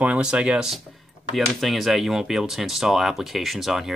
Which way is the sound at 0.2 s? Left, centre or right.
Centre.